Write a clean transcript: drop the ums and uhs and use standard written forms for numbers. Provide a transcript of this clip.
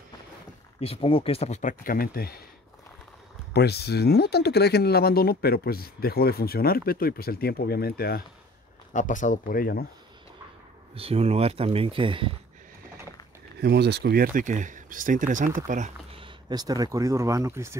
Y supongo que esta pues prácticamente, pues no tanto que la dejen en el abandono, pero pues dejó de funcionar, Beto, y pues el tiempo obviamente ha pasado por ella, ¿no? Sí, un lugar también que hemos descubierto y que pues, está interesante para este recorrido urbano, Cristian.